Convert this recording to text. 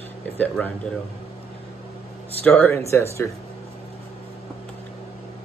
If that rhymed at all. Star Ancestor.